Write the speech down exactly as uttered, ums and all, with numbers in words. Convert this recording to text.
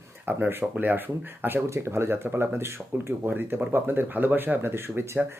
আপনারা সকলে আসুন। আশা করছি একটা ভালো যাত্রাপালা আপনাদের সকলকে উপহার দিতে পারবো। আপনাদের ভালোবাসা, আপনাদের শুভেচ্ছা।